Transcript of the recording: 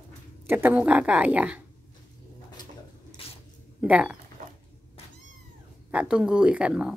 Ketemu kakak ya? Ndak. Tak tunggu ikan mau.